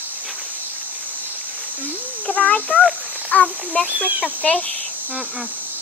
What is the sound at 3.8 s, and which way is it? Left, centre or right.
Speech, right.